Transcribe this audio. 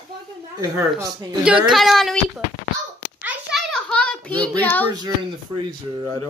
It hurts. Jalapeno. Do it kind of on a Reaper. Oh, I tried a jalapeno. The Reapers are in the freezer. I don't.